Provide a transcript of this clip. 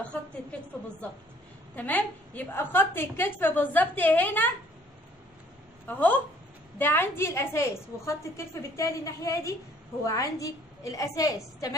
خط الكتف بالظبط. تمام، يبقى خط الكتف بالظبط هنا اهو، ده عندي الأساس، وخط الكتف بالتالي الناحية دي هو عندي الأساس. تمام.